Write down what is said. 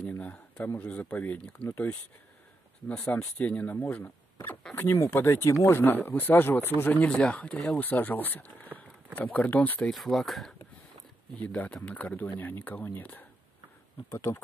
Там уже заповедник. Ну, то есть на сам Стенина можно. К нему подойти можно, высаживаться уже нельзя. Хотя я высаживался. Там кордон стоит, флаг. Еда там на кордоне, а никого нет. Ну, потом в